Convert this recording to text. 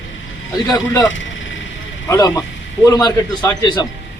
అది కాకుండా ఆడ పూల మార్కెట్ స్టార్ట్ చేశాం.